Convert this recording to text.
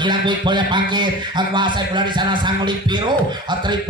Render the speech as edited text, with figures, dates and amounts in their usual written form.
Hilang quick bolnya bangkit, kuasai bola di sana sang libero.